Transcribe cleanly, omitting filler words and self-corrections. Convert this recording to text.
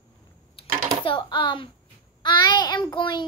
So, I am going